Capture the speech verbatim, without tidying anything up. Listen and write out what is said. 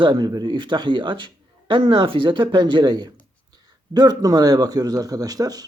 Emir veriyor. İftahi aç. En nafizete pencereyi. Dört numaraya bakıyoruz arkadaşlar.